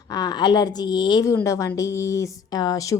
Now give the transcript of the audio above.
Allergy ఏవి ఉండవండి. ఈ.